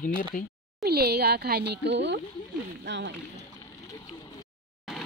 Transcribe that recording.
Junior थे। मिलेगा खाने को।